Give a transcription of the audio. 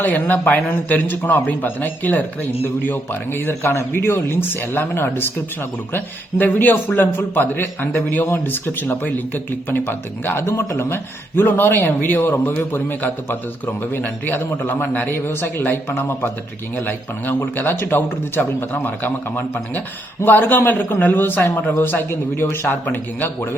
என்ன பயனுன்னு தெரிஞ்சுக்கணும் அப்படின்னு பார்த்தீங்கன்னா கீழே இருக்கிற இந்த வீடியோ பாருங்க. இதற்கான வீடியோ லிங்க்ஸ் எல்லாமே நான் டிஸ்கிரிப்ஷனில் கொடுக்குறேன். இந்த video full and full பார்த்துட்டு அந்த வீடியோவும் டிஸ்கிரிப்ஷனில் போய் லிங்கை கிளிக் பண்ணி பார்த்துக்குங்க. அது மட்டும் இல்லாமல் இவ்வளோ நேரம் என் வீடியோவை ரொம்பவே பொறுமையாக காத்து பார்த்ததுக்கு ரொம்பவே நன்றி. அது மட்டும் இல்லாமல் நிறைய விவசாயிகள் லைக் பண்ணாமல் பார்த்துட்டு இருக்கீங்க, லைக் பண்ணுங்க. உங்களுக்கு ஏதாச்சும் டவுட் இருந்துச்சு அப்படின்னு பார்த்தீங்கன்னா மறக்காம கமெண்ட் பண்ணுங்க. உங்க அருகாமையில் இருக்கும் நெல் விவசாயம் பண்ற விவசாயிக்கு இந்த வீடியோவை ஷேர் பண்ணிக்கோங்க. கூடவே.